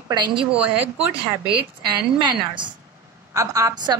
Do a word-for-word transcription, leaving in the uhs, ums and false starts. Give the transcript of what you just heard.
पढ़ाएंगी वो है good habits and manners. अब आप सब।